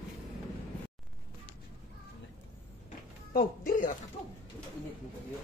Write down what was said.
Pau, diri ra ta, Pau. Init mo kayo.